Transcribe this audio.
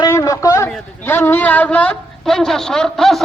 लोक यांनी आज त्यांच्या स्वार्था.